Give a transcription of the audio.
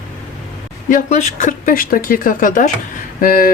Yaklaşık 45 dakika kadar.